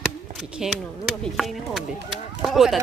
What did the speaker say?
ผีเข่งเนาะ นึกว่าผีเข่งนี่หอมดิ โอ้ แต่